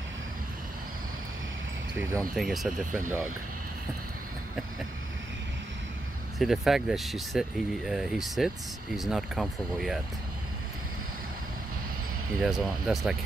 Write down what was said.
So you don't think it's a different dog. See, the fact that he sits, he's not comfortable yet. He doesn't want, that's like